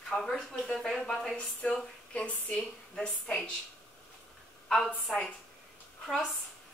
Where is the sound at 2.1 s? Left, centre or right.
Left.